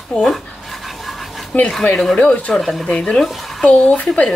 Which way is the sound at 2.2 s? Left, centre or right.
Left.